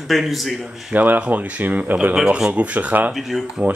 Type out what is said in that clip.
בניו זילנד. גם אנחנו מרגישים הרבה יותר נוח עם הגוף שלך. בדיוק. כמו.